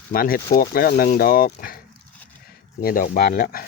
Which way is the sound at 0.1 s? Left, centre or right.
Left.